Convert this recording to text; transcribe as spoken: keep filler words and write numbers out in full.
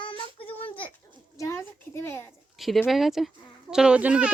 খিদে পেয়ে গেছে। খিদে পেয়ে গেছে, চলো ওর জন্য দুটো।